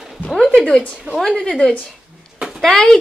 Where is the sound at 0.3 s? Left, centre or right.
Centre.